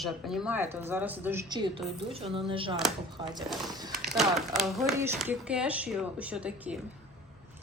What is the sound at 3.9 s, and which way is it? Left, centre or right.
A woman's voice, centre.